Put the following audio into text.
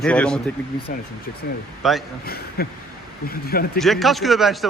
Ne Şu adama teknik binsene, şunu çeksene. Ben Cenk kaç kilo bench'te?